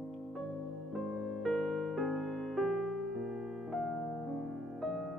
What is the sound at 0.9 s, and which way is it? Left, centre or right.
Music, centre.